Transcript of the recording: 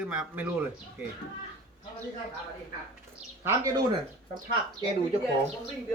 มาไม่รู้เลยโอเค ถามแกดูหน่อยสัมภาษณ์แกดูเจ้าของ